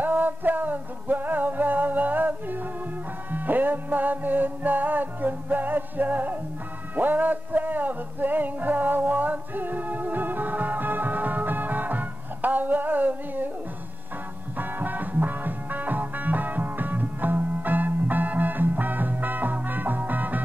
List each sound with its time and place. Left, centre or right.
0.0 s music: right
14.6 s music: right